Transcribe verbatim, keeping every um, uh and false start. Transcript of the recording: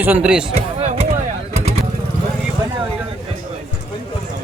ત્રીસ.